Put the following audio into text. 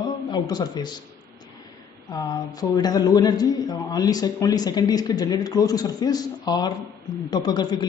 outer surface. So it has a low energy. Only secondary scatter generated close to surface or topographically